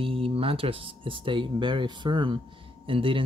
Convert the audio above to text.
The mattress stayed very firm and didn't.